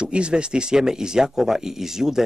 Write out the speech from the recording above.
Izvesti sjeme iz Jakova i iz Jude.